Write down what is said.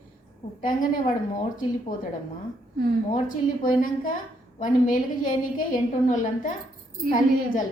పుట్టంగానే వాడు మోర్చిల్లిపోతాడమ్మా. మోర్చిల్లిపోయినాక వాడిని మేలుక చేయనీకే ఎంటున్న వాళ్ళంతా పల్లీలు.